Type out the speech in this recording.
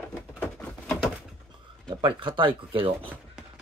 やっぱり硬いくけど。